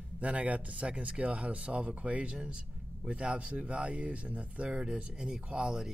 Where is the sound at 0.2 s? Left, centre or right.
Right.